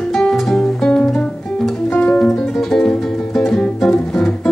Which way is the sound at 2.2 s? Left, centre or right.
Centre.